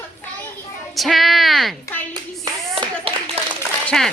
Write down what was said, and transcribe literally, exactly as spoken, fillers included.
छान छान.